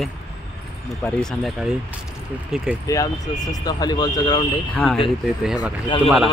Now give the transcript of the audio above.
दुपारी, संध्याकाळी. ठीक आहे. हे आमचं स्वस्त व्हॉलीबॉलचं ग्राउंड आहे. हां, इथं हे बघा, हे तुम्हाला.